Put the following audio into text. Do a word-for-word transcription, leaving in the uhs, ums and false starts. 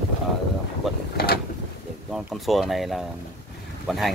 À, vận à, để con con xuồng này là vận hành.